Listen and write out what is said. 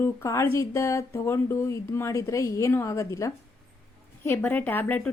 ಕಾಳಜಿಯಿಂದ ತೊಗೊಂಡು ಇದು ಮಾಡಿದರೆ ಏನೂ ಆಗೋದಿಲ್ಲ. ಬರೀ ಟ್ಯಾಬ್ಲೆಟು.